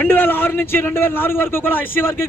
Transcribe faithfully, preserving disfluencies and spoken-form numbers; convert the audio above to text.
రెండు వేల ఆరు నుంచి రెండు వేల నాలుగు వరకు కూడా ఎస్సీ వర్గీకరణ.